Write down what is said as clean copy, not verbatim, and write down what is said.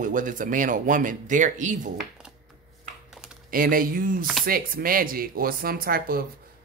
With, whether it's a man or a woman, they're evil. And they use sex magic or some type of